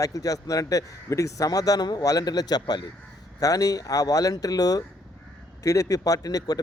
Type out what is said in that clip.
వ్యాఖ్యలు చేస్తున్నారంటే వీటికి సమాధానం వాలంటీర్లే చెప్పాలి. కానీ ఆ వాలంటీర్లు టీడీపీ పార్టీని కూటమి.